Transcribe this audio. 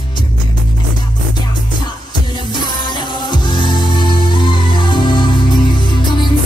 Drip, drip, top to the bottom.